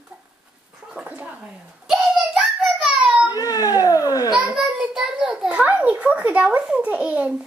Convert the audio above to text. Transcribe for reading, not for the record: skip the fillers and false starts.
Crocodile. There's a crocodile! Yeah! There's a crocodile. Tiny crocodile, isn't it, Ian?